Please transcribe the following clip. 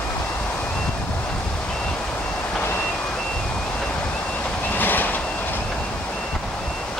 (no speech)